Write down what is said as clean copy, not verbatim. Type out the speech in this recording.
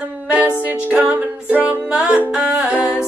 The message coming from my eyes.